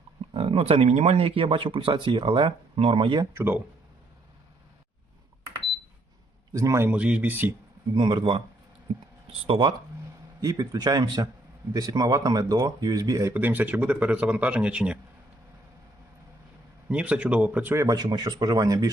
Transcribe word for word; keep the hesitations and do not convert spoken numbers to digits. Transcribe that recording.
Е, Ну, це не мінімальний, який я бачив пульсації, але норма є, чудово. Знімаємо з U S B-C номер два сто ват і підключаємося десятьма ваттами до U S B-A. Подивимося, чи буде перезавантаження, чи ні. Ні, все чудово працює. Бачимо, що споживання більше.